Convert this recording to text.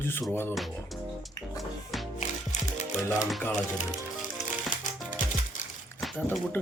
सुरुवात बरोबर. पहिला आम्ही काळा चहा. आता आता कुठं?